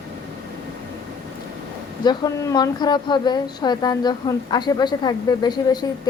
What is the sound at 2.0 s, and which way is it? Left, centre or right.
A woman's voice, centre.